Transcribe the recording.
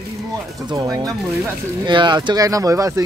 Đi mua, chúc anh năm mới vạn sự như Yeah, chúc em năm mới vạn sự.